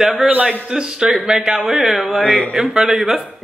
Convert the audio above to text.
Never like just straight make out with him like in front of you. That's